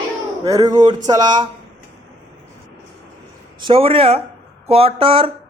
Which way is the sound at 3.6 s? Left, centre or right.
Right.